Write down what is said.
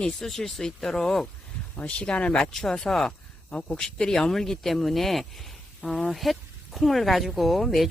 쑤실 수 있도록 시간을 맞추어서 곡식들이 여물기 때문에 햇콩을 가지고.